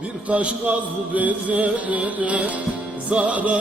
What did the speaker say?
Bir taş kaz bu beze zarar.